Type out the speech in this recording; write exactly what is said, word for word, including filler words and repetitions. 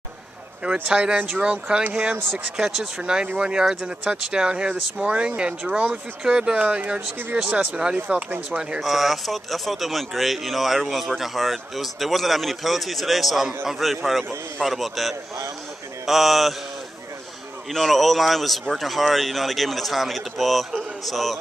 Here with tight end Jerome Cunningham, six catches for ninety-one yards and a touchdown here this morning. And Jerome, if you could, uh, you know, just give your assessment. How do you felt things went here today? Uh, I felt I felt it went great. You know, everyone was working hard. It was there wasn't that many penalties today, so I'm I'm really proud about proud about that. Uh, you know, the O-line was working hard. You know, they gave me the time to get the ball. So.